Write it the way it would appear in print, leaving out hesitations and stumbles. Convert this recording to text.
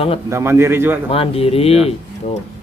Banget. Udah mandiri juga tuh. Mandiri. Tuh.